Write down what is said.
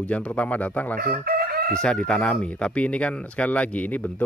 Hujan pertama datang langsung bisa ditanami. Tapi ini kan sekali lagi ini bentuk.